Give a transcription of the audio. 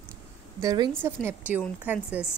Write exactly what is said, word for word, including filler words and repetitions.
The rings of Neptune consist